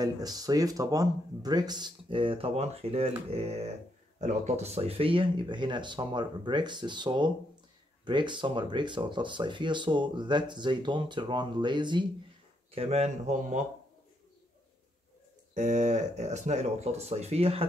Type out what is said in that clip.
الصيف طبعا، breaks طبعا خلال العطلات الصيفية. يبقى هنا summer breaks، so breaks، summer breaks العطلات الصيفية، so that they don't run lazy، كمان هم أثناء العطلات الصيفية.